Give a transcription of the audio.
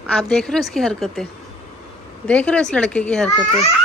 आप देख रहे हो इसकी हरकतें, देख रहे हो इस लड़के की हरकतें।